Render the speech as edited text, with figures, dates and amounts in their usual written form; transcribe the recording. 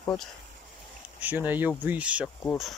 És jön egy jobb víz, és akkor.